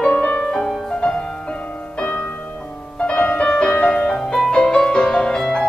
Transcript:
(no speech)